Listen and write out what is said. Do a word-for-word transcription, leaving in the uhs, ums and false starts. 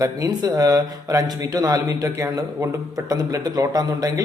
That means ഒരു അഞ്ച് മിനിറ്റോ നാല് മിനിറ്റോ ഒക്കെയാണ് കൊണ്ട് പെട്ടെന്ന് ബ്ലഡ് ക്ലോട്ട് ആണെന്നുണ്ടെങ്കിൽ.